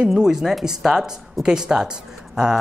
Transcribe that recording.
Menus, né? Status, o que é status?